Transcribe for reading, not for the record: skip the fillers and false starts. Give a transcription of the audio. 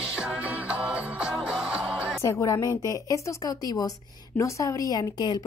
Seguramente estos cautivos no sabrían que el